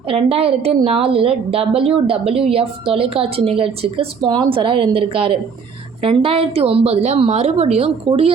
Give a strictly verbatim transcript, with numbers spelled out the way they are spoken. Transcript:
ரெண்டாயிரத்தி நாலில் W WF தொலைக்காட்சி நிகழ்ச்சிக்கு ஸ்பான்சராக இருந்திருக்காரு. ரெண்டாயிரத்தி ஒம்பதில் மறுபடியும் குடிய.